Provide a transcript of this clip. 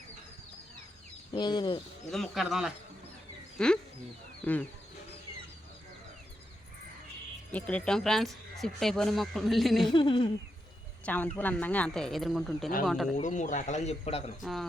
ఏది లేదు. ఏదో మొక్క కడదాంలే. ఉం? ఉం. ఇక్కడ ఇట్టాం ఫ్రెండ్స్, షిఫ్ట్ అయిపోయిన మొక్కలు మళ్ళీ. చామంతి పూలు అందంగా అంతే ఎదురుకుంటుంటేనే బాగుంటుంది. మూడు మూడు రకాలని చెప్పాడు అతను.